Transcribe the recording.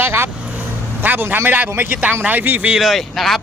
ได้ครับ ถ้าผมทำไม่ได้ผมไม่คิดตังค์ผมทำให้พี่ฟรีเลยนะครับ